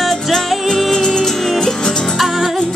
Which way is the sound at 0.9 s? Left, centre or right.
Centre.